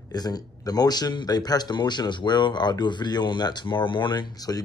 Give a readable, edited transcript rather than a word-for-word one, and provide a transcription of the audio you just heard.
Is in the motion. They patched the motion as well. I'll do a video on that tomorrow morning so you